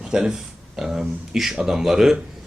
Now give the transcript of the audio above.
Müxtəlif iş adamları.